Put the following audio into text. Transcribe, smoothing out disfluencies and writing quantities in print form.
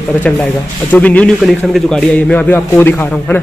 पता चल जाएगा। और जो भी new new connection की जो गाड़ी आई है मैं अभी आपको वो दिखा रहा हूँ, है ना।